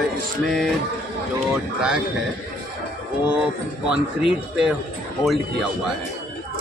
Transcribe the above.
इसमें जो ट्रैक है वो कंक्रीट पे होल्ड किया हुआ है।